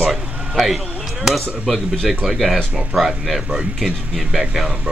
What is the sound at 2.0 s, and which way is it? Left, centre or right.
Speech, centre.